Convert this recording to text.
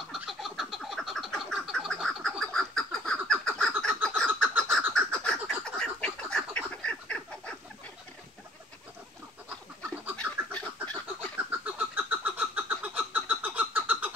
(no speech)